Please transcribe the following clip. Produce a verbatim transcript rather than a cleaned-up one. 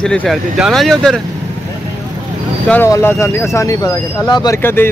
پچھلی سائیڈ تے جانا جی ادھر۔ چلو، اللہ آسانی آسانی پیدا کرے، اللہ برکت دے۔